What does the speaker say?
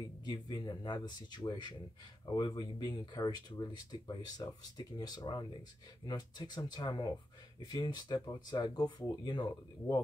Given another situation. However, you're being encouraged to really stick by yourself, stick in your surroundings. Take some time off. If you need to step outside, go for, walk.